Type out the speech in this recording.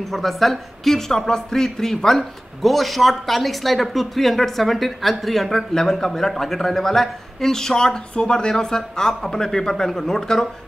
For the sell, keep stop loss 331, go short, panic slide up to 317 and 311 का मेरा target रहने वाला है। In short sober दे रहा हूं सर, आप अपने पेपर पेन को नोट करो।